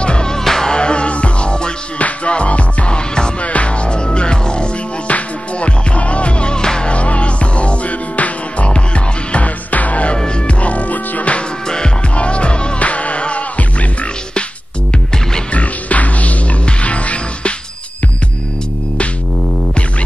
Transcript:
When the situation's dollars, time to smash. 2000 0 0 party over, get the cash. When it's all said and done, we get the last laugh. Fuck what you heard, bad news travel fast.